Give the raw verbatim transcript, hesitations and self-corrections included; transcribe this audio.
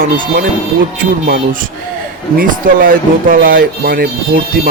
মানুষ, মানে প্রচুর মানুষ, নিচতলায় দোতলায় মানে ভর্তি।